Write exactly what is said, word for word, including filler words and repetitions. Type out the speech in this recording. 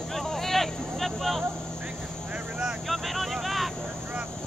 Step, step, Will. Hey, relax. Got man on your back.